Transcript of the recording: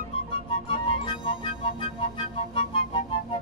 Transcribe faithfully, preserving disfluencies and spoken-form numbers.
(no speech)